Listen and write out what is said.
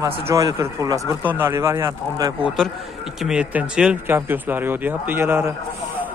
Hammasi joyida turibdi xullas. 1 tonnalik variant Hyundai Porter, 2007-yil, kam-ko'stlari yo'q deyapti egalari.